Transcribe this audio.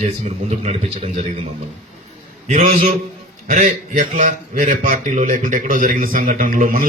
చేసి మీరు ముందుకు నడిపించడం జరిగింది మమ్మల్ని. ఈరోజు అరే ఎట్లా వేరే పార్టీలో లేకుంటే ఎక్కడో జరిగిన సంఘటనలో మన